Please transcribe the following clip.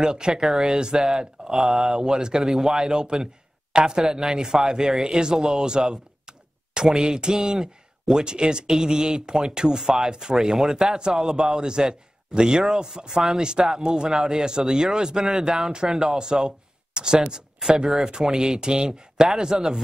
Real kicker is that what is going to be wide open after that 95 area is the lows of 2018, which is 88.253. And what that's all about is that the euro finally stopped moving out here. So the euro has been in a downtrend also since February of 2018. That is on the